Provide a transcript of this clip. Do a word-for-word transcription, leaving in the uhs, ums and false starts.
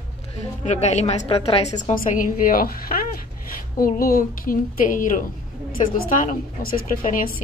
Jogar ele mais pra trás, vocês conseguem ver, ó. Ah, o look inteiro. Vocês gostaram? Ou vocês preferem assim?